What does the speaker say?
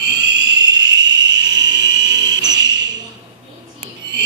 (no speech)